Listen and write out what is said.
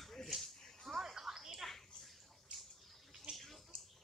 Oi, awak ni dah.